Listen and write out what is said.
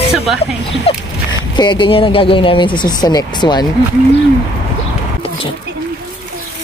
Sa bahay. Kaya ganyan ang gagawin namin sa next one.